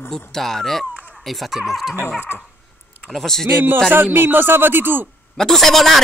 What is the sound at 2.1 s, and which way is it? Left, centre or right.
Dog, left.